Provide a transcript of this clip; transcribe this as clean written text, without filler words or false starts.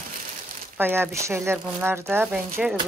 Bayağı bir şeyler bunlar da bence.